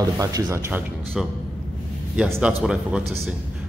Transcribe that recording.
The batteries are charging. So yes, that's what I forgot to say.